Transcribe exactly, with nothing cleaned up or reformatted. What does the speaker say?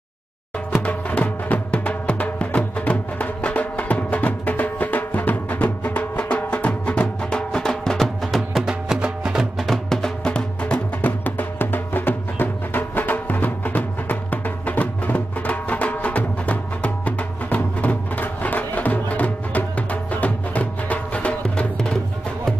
(no speech)